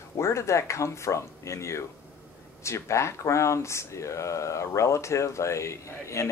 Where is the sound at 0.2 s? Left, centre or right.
Left.